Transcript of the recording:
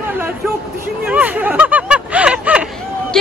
Çok düşünmüyoruz şu an.